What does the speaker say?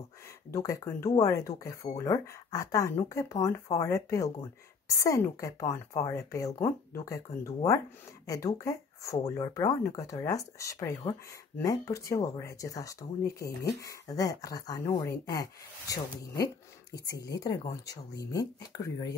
Duke kënduar e duke folur, ata nuk e panë fare pellgun. Pse nuk e panë fare pellgun? Duke kënduar e duke folur. Pra, në këtë rast shprehur me përcjellore. Gjithashtu ne kemi dhe rrethanorin e qëllimit, i cili tregon qëllimin e kryerjes.